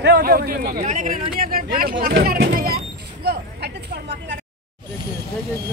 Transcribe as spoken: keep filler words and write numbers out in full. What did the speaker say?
పట్టించుకోండి.